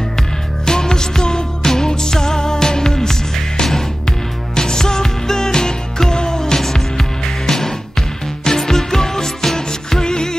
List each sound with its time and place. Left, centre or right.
0.7 s music: left